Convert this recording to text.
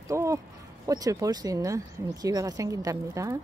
또 꽃을 볼 수 있는 기회가 생긴답니다.